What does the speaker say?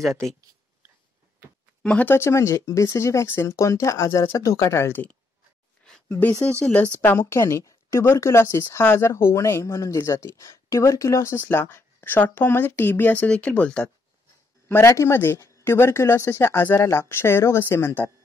जाते. महत्त्वाचे म्हणजे बीसीजी व्हॅक्सिन कोणत्या आजाराचा धोका टाळते? बीसीजी लस प्रामुख्याने ट्युबरक्युलॉसिस हा आजार होऊ नये म्हणून दिली जाते. ट्युबरक्युलॉसिसला शॉर्ट फॉर्ममध्ये टीबी असे देखील बोलतात. मराठीमध्ये ट्युबरक्युलॉसिस या आजाराला क्षयरोग असे म्हणतात.